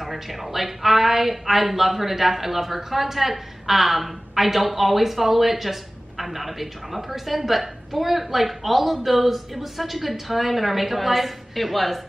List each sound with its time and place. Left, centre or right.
0.0 s speech: centre